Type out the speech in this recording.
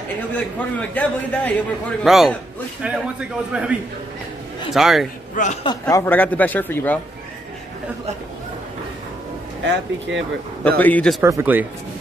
And he'll be like recording me like, Dev, look at that. He'll be recording me Bro. Like, Dev, look at And then once it goes away, he'll be sorry. Bro. Crawford, I got the best shirt for you, bro. Happy camper. They'll fit you just perfectly.